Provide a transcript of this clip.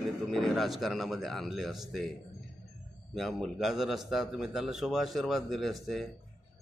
तुम्ही राजकारणामध्ये आणले असते. माझा मुलगा जर असता तर मी त्याला शुभ आशीर्वाद दिले असते.